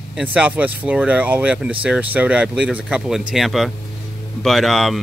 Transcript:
In Southwest Florida, all the way up into Sarasota. I believe there's a couple in Tampa. But